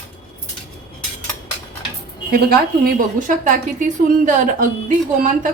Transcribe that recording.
हे बघा, तुम्ही बघू शकता किती सुंदर अगदी गोमंतक.